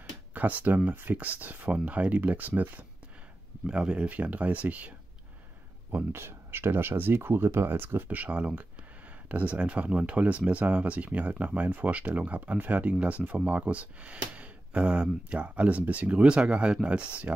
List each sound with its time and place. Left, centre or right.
0.3 s speech: right
3.6 s speech: centre
5.9 s speech: right
8.2 s speech: right